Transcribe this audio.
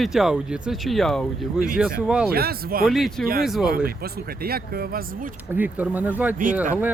Ауді, це чия Ауді? Ви Дивіться, з'ясували? Я з вами, Поліцію я з визвали? вами. Послухайте, як вас звуть? Віктор, мене звати. Віктор. Глеб.